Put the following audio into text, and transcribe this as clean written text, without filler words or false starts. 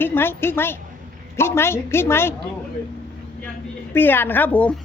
พลิกไหม พลิกไหม พลิกไหม พลิกไหม เปลี่ยนครับผม